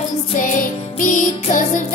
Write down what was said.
Say because of.